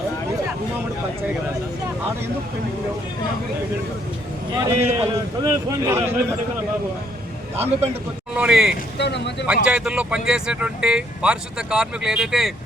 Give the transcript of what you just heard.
భూమామిడి పంచాయతీ ఆడ ఎందుకు పెండింగ్ లేవు? లోని పంచాయతీల్లో పనిచేసేటువంటి పారిశుద్ధ కార్మికులు ఏదైతే